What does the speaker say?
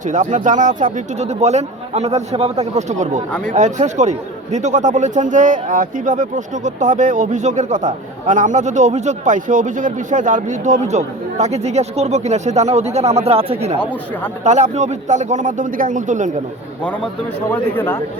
আপনার জানা আছে, আপনি একটু যদি বলেন আমরা তাহলে সেভাবে তাকে প্রশ্ন করব। আমি শেষ করি। দ্বিতীয় কথা বলেছেন যে কিভাবে প্রশ্ন করতে হবে অভিযোগের কথা, কারণ আমরা যদি অভিযোগ পাই সে অভিযোগের বিষয়ে যার বিরুদ্ধে অভিযোগ তাকে জিজ্ঞেস করবো কিনা সে জানার অধিকার আমাদের আছে কিনা? অবশ্যই 100। তাহলে আপনি তাহলে গণমাধ্যমের দিকে আঙুল তুললেন কেন? গণমাধ্যমে সবার দিকে না।